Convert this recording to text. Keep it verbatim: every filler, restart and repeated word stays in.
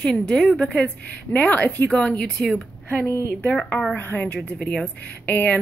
Can do, because now if you go on YouTube, honey, there are hundreds of videos, and